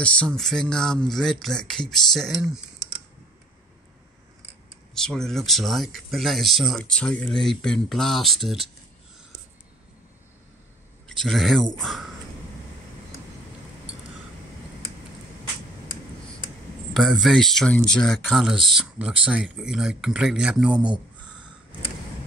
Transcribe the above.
There's something red that keeps sitting. That's what it looks like, but that is like totally been blasted to the hilt. But very strange colours, like I say, you know, completely abnormal.